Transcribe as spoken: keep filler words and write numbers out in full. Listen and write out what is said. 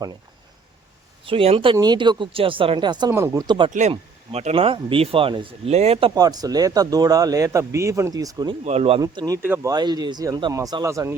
అని. సో ఎంత నీట్గా కుక్ చేస్తారంటే అసలు మనం గుర్తుపట్టలేం మటనా బీఫా అనేసి. లేత పార్ట్స్, లేత దూడ, లేత బీఫ్ని తీసుకుని వాళ్ళు అంత నీట్గా బాయిల్ చేసి, అంత మసాలాస్ అన్ని.